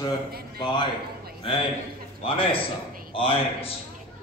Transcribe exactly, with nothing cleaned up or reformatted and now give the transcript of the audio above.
By name Vanessa Eins.